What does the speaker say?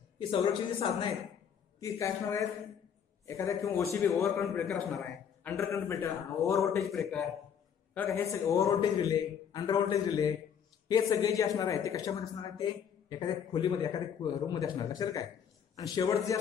ही संरक्षणाची साधनं आहेत ती काय असणार आहेत? एखाद्या किंवा OCB, over current breaker असणार आहे, under current breaker, over voltage breaker, का हे सगळे over voltage relay, under voltage relay, हे सगळे जे असणार आहे ते कशामध्ये असणार आहे? ते एखाद्या खोलीमध्ये, एखाद्या रूममध्ये असणार. लक्षात काय? आणि शेवटचे जे.